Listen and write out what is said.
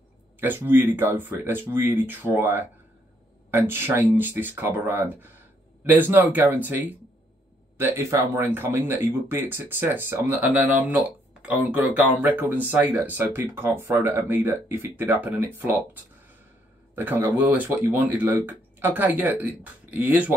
Let's really go for it. Let's really try and change this club around. There's no guarantee that if Almiron coming, that he would be a success. I'm going to go on record and say that, so people can't throw that at me that if it did happen and it flopped, they can't go, well, it's what you wanted, Luke. Okay, yeah, he is what